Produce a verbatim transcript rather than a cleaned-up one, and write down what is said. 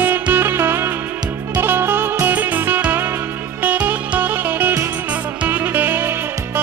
(no speech)